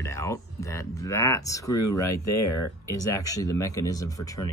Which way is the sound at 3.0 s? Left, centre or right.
Centre.